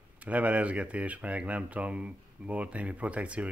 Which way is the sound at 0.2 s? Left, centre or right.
Right.